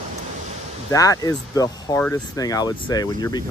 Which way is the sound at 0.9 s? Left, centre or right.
Centre.